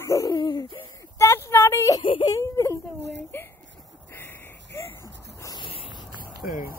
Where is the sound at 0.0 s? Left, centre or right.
Left.